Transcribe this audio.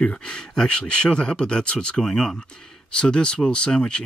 To actually show that, but that's what's going on. So this will sandwich